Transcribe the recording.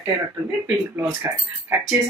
అయినట్టుంది. Pink blouse cut చేసి.